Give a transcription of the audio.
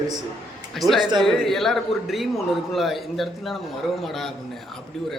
ஆக்சுவலாக இது எல்லாருக்கும் ஒரு ட்ரீம் ஒன்று இருக்கும்ல, இந்த இடத்துல நம்ம வருவோமாடா அப்படின்னு. அப்படி ஒரு.